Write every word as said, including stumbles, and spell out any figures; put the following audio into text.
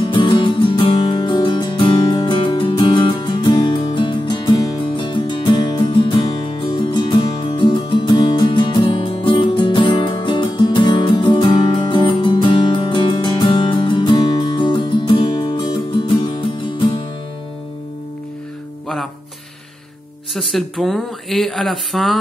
Voilà, ça c'est le pont, et à la fin,